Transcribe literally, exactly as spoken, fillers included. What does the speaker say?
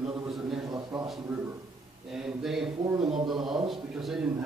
In other words, the Nettle across the river. And they informed them of the laws because they didn't have.